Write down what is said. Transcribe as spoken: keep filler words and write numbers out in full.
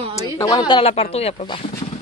Me voy a sentar a la par tuya, pues va.